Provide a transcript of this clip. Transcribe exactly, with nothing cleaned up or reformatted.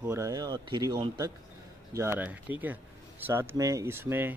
हो रहा है और थ्री ओम तक जा रहा है, ठीक है। साथ में इसमें।